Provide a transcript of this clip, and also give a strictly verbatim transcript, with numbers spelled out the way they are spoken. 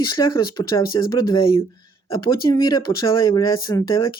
Шлях розпочався з Бродвею, а потім Віра почала являтися на телек.